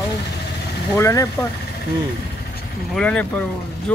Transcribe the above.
बोलने पर जो।